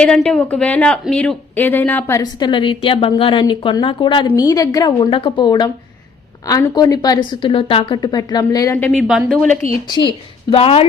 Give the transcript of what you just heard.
లేదంటే ఒకవేళ మీరు ఏదైనా పరిస్థితుల రీత్యా బంగారాన్ని కొన్నా కూడా అది మీ దగ్గర ఉండకపోవడం, అనుకోని పరిస్థితుల్లో తాకట్టు పెట్టడం, లేదంటే మీ బంధువులకి ఇచ్చి వాళ్ళు.